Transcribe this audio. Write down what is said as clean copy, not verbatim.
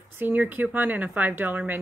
Senior coupon and a $5 menu.